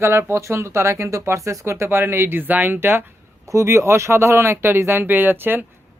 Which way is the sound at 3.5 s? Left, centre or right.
Right.